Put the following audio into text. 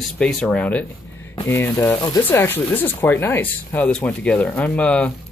Space around it. And oh, this is quite nice how this went together. I'm